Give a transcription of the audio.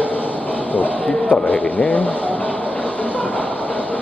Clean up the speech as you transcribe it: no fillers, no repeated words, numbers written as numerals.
どっち行ったらええね。